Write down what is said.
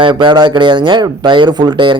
பேடாக கிடையாதுங்க. Tyre full tyre.